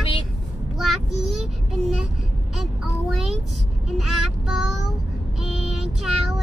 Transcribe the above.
Blocky and orange and apple and carrot.